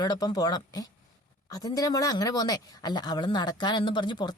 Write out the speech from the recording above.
അവളോടൊപ്പം പോണം. അതെന്തിനാ മോളെ അങ്ങനെ പോന്നേ? അല്ല, അവള് നടക്കാനെന്നും പറഞ്ഞ് പുറത്ത്.